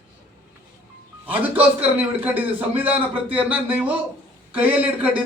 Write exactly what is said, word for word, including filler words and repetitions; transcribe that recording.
ಅದಕ್ಕೋಸ್ಕರ ನೀವು ಇಟ್ಕೊಂಡಿದ್ದೀರಿ ಸಂವಿಧಾನ ಪ್ರತಿಯನ್ನ ನೀವು ಕೈಯಲ್ಲಿ ಇಟ್ಕೊಂಡಿದ್ದೀರಿ.